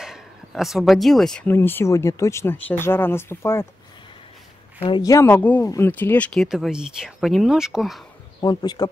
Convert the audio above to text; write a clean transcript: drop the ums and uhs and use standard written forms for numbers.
Освободилась, но не сегодня точно. Сейчас жара наступает. Я могу на тележке это возить понемножку. Он пусть.